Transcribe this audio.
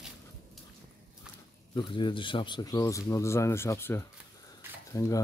Look at here, the shops are closed. There's no designer shops here. Thank God.